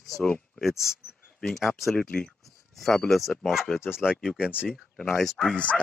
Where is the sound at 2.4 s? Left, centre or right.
Centre.